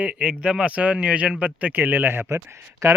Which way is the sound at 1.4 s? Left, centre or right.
Right.